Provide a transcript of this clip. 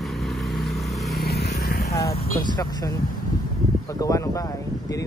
At construction, paggawa ng bahay, hindi rin.